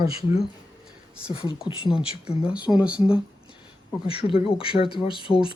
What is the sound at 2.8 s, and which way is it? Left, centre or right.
Speech, centre.